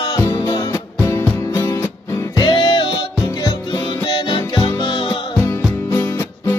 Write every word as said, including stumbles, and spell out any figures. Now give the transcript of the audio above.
Te.